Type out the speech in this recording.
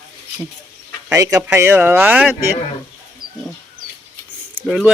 ไผกับไผล่ะวะติ รวย